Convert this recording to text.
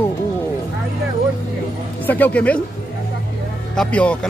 Isso aqui é o que mesmo? Tapioca, né?